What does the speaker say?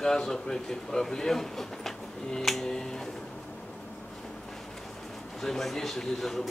Отказов этих проблем и взаимодействие здесь должно быть.